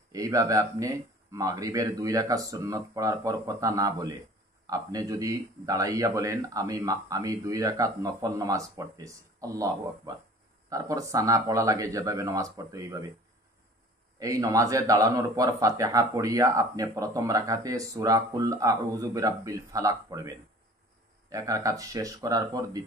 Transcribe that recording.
এইভাবে আপনি মাগরিবের 2 রাকাত সুন্নত পড়ার পর কথা না বলে আপনি যদি দাঁড়াইয়া বলেন আমি 2 রাকাত নফল নামাজ পড়তেছি, আল্লাহু আকবার, তারপর সানা পড়া লাগে যেভাবে নামাজ পড়তে এইভাবে। এই নমাজে দাঁড়ানোর পর ফাতিহা পড়িয়া আপনি প্রথম রাকাতে সূরা কুল আউযু বিরাব্বিল ফালাক পড়বেন। এক রাকাত শেষ করার পর।